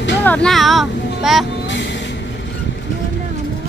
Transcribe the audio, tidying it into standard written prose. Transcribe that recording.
Lúc lọt nào bé.